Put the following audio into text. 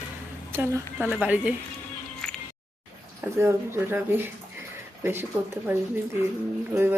চলো তাহলে বাড়ি যাই। আজকে ভিডিওটা আমি বেশি করতে পারিনি, দিন রবিবার।